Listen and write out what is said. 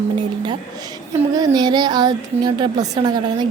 തമ്പനയിലിന്റെ. നമുക്ക് നേരെ ആ ഇങ്ങോട്ട് പ്ലസ് ആണ് കിടക്കുന്ന.